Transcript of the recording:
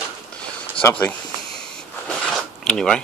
Something. Anyway.